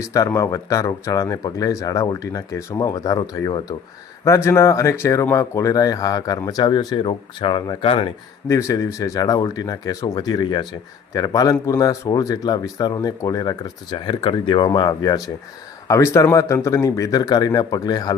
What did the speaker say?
વિસ્તારમાં વધતા રોગચાળાને પગલે ઝાડા ઉલટીના કેસોમાં વધારો થયો હતો. રાજ્યના અનેક શહેરોમાં કોલેરાએ હાહાકાર મચાવ્યો છે. રોગચાળાના કારણે દિવસે દિવસે ઝાડા ઉલટીના કેસો વધી રહ્યા છે, ત્યારે પાલનપુરના 16 જેટલા વિસ્તારોને કોલેરાગ્રસ્ત જાહેર કરી દેવામાં આવ્યા છે. આ વિસ્તારમાં તંત્રની બેદરકારીના પગલે હાલ